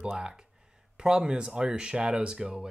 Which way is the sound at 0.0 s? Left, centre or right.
Centre.